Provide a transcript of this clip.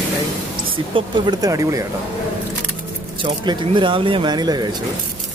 Sip up ഇവിടുത്തെ അടിപൊളിയാട്ടോ. Chocolate ഇന്ന് രാവിലെ ഞാൻ വാനില കഴിച്ചത്.